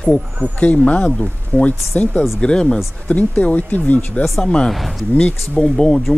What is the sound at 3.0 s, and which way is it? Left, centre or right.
Speech, left.